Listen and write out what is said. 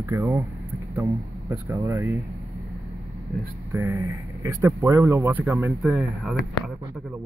Quedó. Aquí está un pescador ahí. Este pueblo básicamente, haz de cuenta que lo